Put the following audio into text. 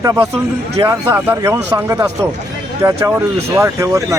पासून GRचा आधार घेऊन सांगत असतो, त्याच्यावर विश्वास ठेवत नाही.